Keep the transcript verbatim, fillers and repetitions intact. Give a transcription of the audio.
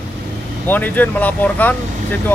Mohon izin melaporkan situasi.